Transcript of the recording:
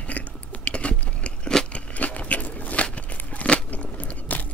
(no speech)